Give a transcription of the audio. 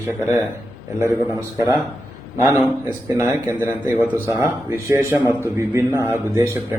ವೀಕ್ಷಕರೇ, ಎಲ್ಲರಿಗೂ ನಮಸ್ಕಾರ. ನಾನು SP Nayak. ಎಂದಿನಂತೆ ಇವತ್ತು ಸಹ ವಿಶೇಷ ಮತ್ತು ವಿಭಿನ್ನ ಹಾಗೂ ದೇಶ ಪ್ರೇಮ.